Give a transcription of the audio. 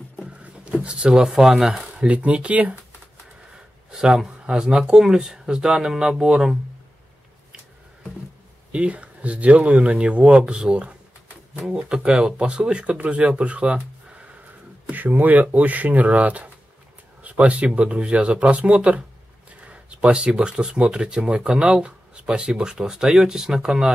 с целлофана литники. Сам ознакомлюсь с данным набором и сделаю на него обзор. Ну, вот такая вот посылочка, друзья, пришла, чему я очень рад. Спасибо, друзья, за просмотр. Спасибо, что смотрите мой канал. Спасибо, что остаетесь на канале.